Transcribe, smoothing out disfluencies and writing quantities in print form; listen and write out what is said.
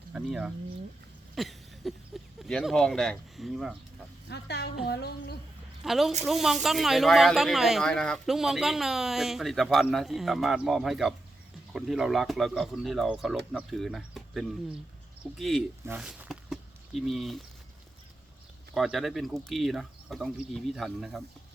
อันนี้เหรอ เหรียญทองแดง นี่ว่า เอาตาหัวลงลูก อ่ะลุงมองกล้องหน่อยลุงมองกล้องหน่อย น้อยๆนะครับ ลุงมองกล้องหน่อย เป็นผลิตภัณฑ์นะที่สามารถมอบให้กับคนที่เรารักแล้วก็คนที่เราเคารพนับถือนะ เป็น คุกกี้นะ ที่มีกว่าจะได้เป็นคุกกี้นะก็ต้องพิธีพิถันนะครับ